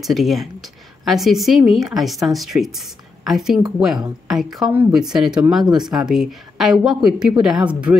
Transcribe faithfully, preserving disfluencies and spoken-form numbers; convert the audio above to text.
To the end. As you see me, I stand straight. I think well. I come with Senator Magnus Abe. I work with people that have brains.